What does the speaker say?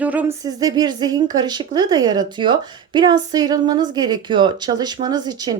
Durum sizde bir zihin karışıklığı da yaratıyor. Biraz sıyrılmanız gerekiyor çalışmanız için.